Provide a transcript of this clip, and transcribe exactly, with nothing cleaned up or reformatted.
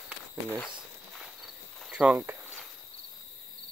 In this trunk.